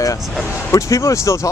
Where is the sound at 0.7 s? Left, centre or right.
Left.